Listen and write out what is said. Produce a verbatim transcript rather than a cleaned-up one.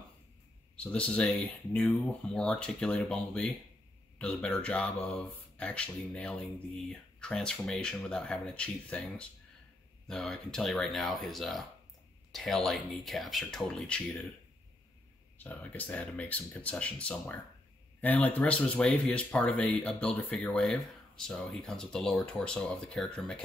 So this is a new, more articulated Bumblebee. Does a better job of actually nailing the transformation without having to cheat things. Though I can tell you right now, his uh, taillight kneecaps are totally cheated. So I guess they had to make some concessions somewhere. And like the rest of his wave, he is part of a, a Build-A-Figure wave. So he comes with the lower torso of the character